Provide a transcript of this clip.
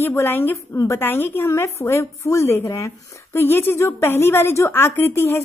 ये बुलाएंगे, बताएंगे कि हम फूल देख रहे हैं। तो ये चीज जो पहली वाली जो आकृति है।